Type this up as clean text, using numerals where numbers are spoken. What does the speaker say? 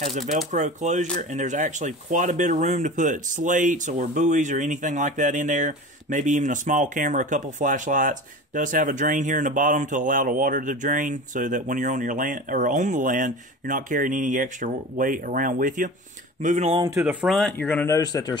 Has a Velcro closure, and there's actually quite a bit of room to put slates or buoys or anything like that in there. Maybe even a small camera, a couple flashlights. Does have a drain here in the bottom to allow the water to drain so that when you're on your land or on the land, you're not carrying any extra weight around with you. Moving along to the front, you're going to notice that there's